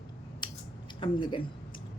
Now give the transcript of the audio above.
Apni khan.